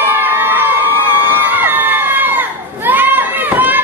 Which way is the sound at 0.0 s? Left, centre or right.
Right.